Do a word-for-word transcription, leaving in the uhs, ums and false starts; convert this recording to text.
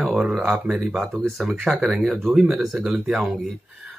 और आप मेरी बातों की समीक्षा करेंगे और जो भी मेरे से गलतियां होंगी।